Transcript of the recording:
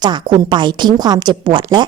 จากคุณไปทิ้งความเจ็บปวดและ